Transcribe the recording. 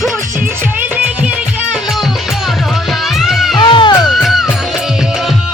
খুশি সেই জিকির কেন করো না?